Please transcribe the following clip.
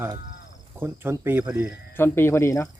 คนชนปีพอดี ชนปีพอดีเนาะ